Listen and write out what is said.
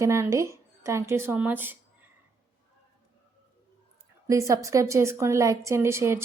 ఓకేనా అండి? Thank you so much. Please subscribe చేసుకొని, లైక్ చేయండి, షేర్.